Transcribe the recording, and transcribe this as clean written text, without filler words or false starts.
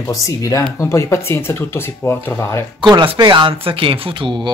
Impossibile, eh? Con un po' di pazienza tutto si può trovare. Con la speranza che in futuro